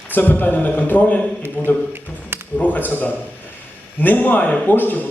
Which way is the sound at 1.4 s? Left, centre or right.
Right.